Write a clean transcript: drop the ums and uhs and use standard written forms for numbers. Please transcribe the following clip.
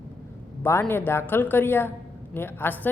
બાને દાખલ કર્યા ને.